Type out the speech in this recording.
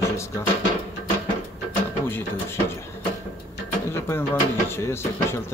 Łożyska, a później to już idzie. Także powiem wam, widzicie, jest jakaś alternatywa.